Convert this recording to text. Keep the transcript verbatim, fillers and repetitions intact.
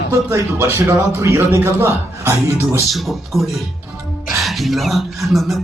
ಇಪ್ಪತ್ತೈದು ವರ್ಷಗಳಾದ್ರೂ ಇರಬೇಕಲ್ವಾ? ಐದು ವರ್ಷ ಒಪ್ಕೊಳ್ಳಿ, ಇಲ್ಲ ನನ್ನ.